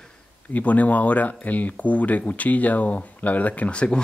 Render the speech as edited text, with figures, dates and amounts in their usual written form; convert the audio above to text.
Y ponemos ahora el cubre cuchilla, o la verdad es que no sé cómo.